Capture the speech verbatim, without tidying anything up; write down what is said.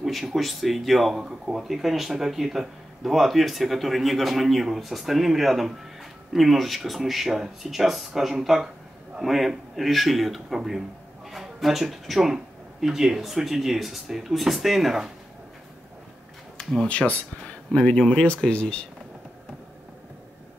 Очень хочется идеала какого-то. И, конечно, какие-то два отверстия, которые не гармонируют с остальным рядом, немножечко смущают. Сейчас, скажем так, мы решили эту проблему. Значит, в чем идея? Суть идеи состоит. У систейнера, вот сейчас наведем резко здесь.